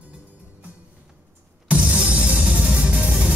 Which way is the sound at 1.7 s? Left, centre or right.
Right.